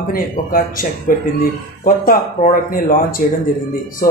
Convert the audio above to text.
Company ఒక check పెట్టింది, కొత్త ప్రోడక్ట్ని లాంచ్ చేయడం జరిగింది. సో